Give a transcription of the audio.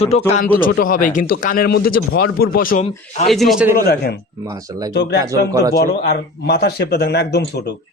ছোট কান তো ছোট হবে, কিন্তু কানের মধ্যে যে ভরপুর পশম, এই জিনিসটা দেখেন মাশাআল্লাহ, চোখটা একদম বড়, আর মাথার শেপটা দেখেন একদম ছোট।